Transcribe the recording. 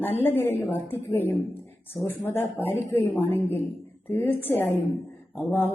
നല്ല നിലയിൽ വർത്തിക്കുകയും സൂക്ഷ്മത പാലിക്കുകയുമാണെങ്കിൽ തീർച്ചയായും അള്ളാഹു.